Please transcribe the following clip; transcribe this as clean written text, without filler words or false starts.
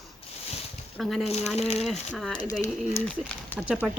അങ്ങനെ ഞാൻ ഇത് ഈ പച്ചപ്പട്ട.